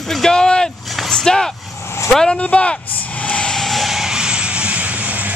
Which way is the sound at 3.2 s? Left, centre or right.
Left.